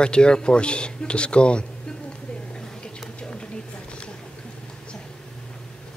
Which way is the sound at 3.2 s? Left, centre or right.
Left.